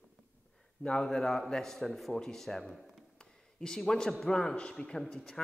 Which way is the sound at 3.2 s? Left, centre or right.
Centre.